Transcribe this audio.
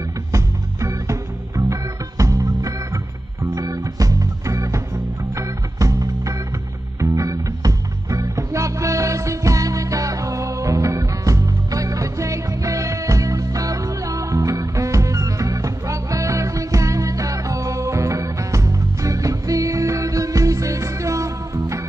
Rockers in Canada, oh, what for taking so long? Rockers in Canada, oh, you can feel the music strong.